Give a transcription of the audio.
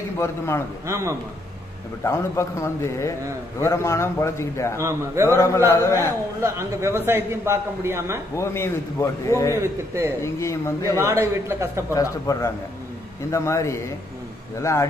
பொருத்தமானது. ஆமா ஆமா. இப்ப டவுனு பக்கம் வந்து விவரமானவன் பொழைச்சிக்கிட்டேன். ஆமா, விவரம் இல்லாதவன் உள்ள அங்க விவசாயத்தையும் பார்க்க முடியாம பூமியை வித்து போட்டு பூமியை வித்துட்டு இங்கேயும் வந்து வாடகை வீட்டுல கஷ்டப்படுறாங்க. இந்த மாதிரி இதெல்லாம்.